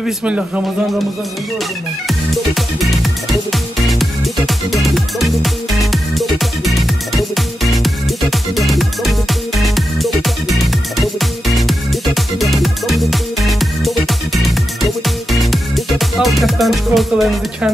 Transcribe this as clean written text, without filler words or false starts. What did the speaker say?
Bismillah, Ramazan Ramazan ne gördüm ben? Alkattan çikolatalarınızı.